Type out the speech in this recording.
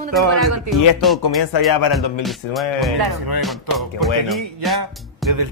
Temporada contigo. Y esto comienza ya para el 2019. 2019 con todo. Porque Qué bueno. aquí ya desde el